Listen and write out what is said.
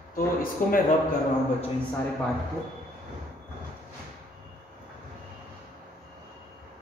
तो इसको मैं रब कर रहा हूँ बच्चों, इन सारे पार्ट को।